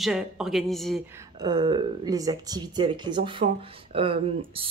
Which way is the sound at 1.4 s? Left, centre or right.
Centre.